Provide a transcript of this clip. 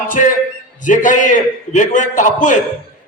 आमचे जे काही वेगवेगळे टापू आहेत.